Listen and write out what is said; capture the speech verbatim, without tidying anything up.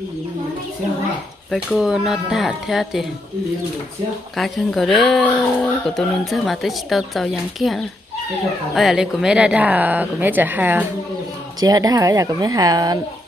Bây cô nó ta theo thì cái chân cái đó của tôi nên chơi mà tôi chỉ tao tao yang kia ở đây của mấy đa đa của mấy chả hai chỉ đa ở nhà của mấy hai.